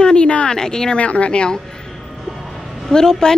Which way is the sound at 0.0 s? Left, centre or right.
Left.